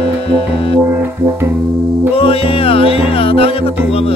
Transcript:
Oh yeah, yeah, tao nhá ka tua mơ.